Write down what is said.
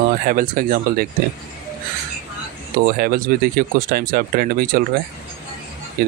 हैवेल्स का एग्जांपल देखते हैं। तो हैवेल्स भी देखिए कुछ टाइम से आप ट्रेंड में ही चल रहा है। ये।